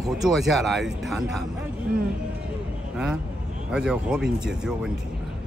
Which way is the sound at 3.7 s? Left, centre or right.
Centre.